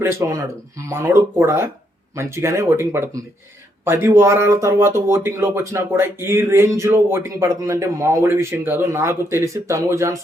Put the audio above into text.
Place లో ఉన్నాడు. మనోడు కూడా మంచిగానే ఓటింగ్ పడుతుంది. 10 వారాల తర్వాత ఓటింగ్ లోకి వచ్చినా కూడా ఈ రేంజ్ లో ఓటింగ్ పడుతుందంటే మామూలు విషయం కాదు. నాకు తెలిసి తనూజాన్.